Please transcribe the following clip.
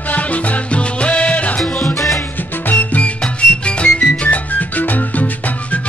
Está gozando el.